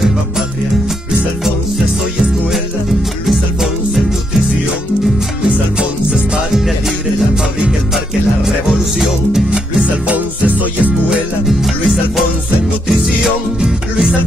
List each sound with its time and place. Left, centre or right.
8.6 s music: centre
9.5 s music: right
10.1 s music: right